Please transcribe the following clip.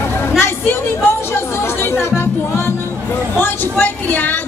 Nascido em Bom Jesus do Itabapoana, onde foi criado.